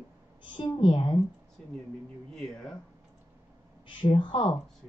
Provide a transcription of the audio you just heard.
新年。新年 mean New Year. 时候。